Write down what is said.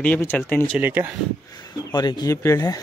अभी चलते नीचे लेकर। और एक ये पेड़ है।